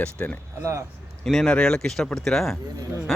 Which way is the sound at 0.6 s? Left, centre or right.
Right.